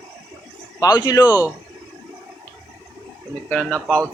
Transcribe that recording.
पाव किलो. तर मित्रांनो, पाव.